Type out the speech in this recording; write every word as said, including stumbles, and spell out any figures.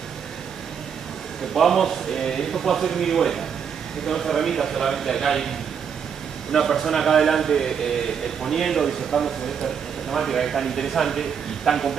Que podamos, eh, esto pueda ser un ida y vuelta. Esto no se remita solamente acá hay una persona acá adelante eh, exponiendo, disertando sobre esta, esta temática que es tan interesante y tan compleja.